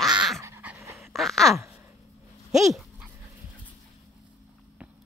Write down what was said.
Ah! Ah! Hey!